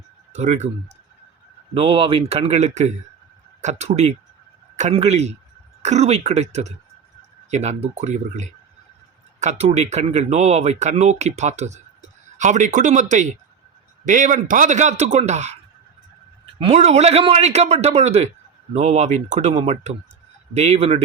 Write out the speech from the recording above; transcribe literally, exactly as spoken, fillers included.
பெருகும். நோவாவின் கண்களுக்கு கர்த்தருடைய கண்களில் கிருபை கிடைத்தது. என் அன்புக்குரியவர்களே, கர்த்தருடைய கண்கள் நோவாவை கண்ணோக்கி பார்த்தது. அவருடைய குடும்பத்தை தேவன் பாதுகாத்து கொண்டார். முழு உலகம் அழிக்கப்பட்ட பொழுது நோவாவின் குடும்பம் மட்டும் தேவனுடைய.